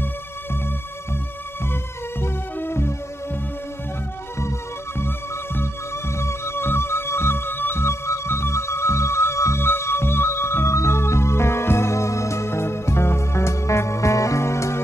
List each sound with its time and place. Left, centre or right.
1.6 s music: left
4.4 s music: left